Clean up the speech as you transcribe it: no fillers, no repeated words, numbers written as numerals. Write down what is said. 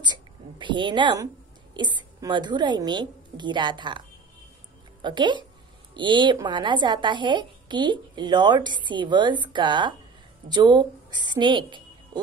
Venom इस मदुरई में गिरा था। ओके, ये माना जाता है कि लॉर्ड शिवज का जो स्नेक।